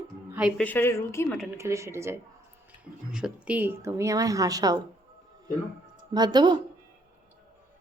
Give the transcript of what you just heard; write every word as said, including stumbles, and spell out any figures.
High প্রেশারের রুগী mutton খেলে সেরে যায়। সত্যি তুমি আমায় হাসাও। কেন? ভাত দেবো?